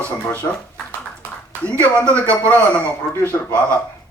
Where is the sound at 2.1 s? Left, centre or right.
Centre.